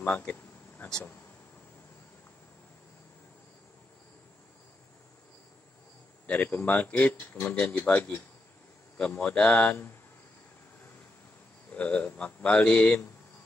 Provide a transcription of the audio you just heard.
Pembangkit langsung. Dari pembangkit kemudian dibagi ke Modan, ke Makbalim,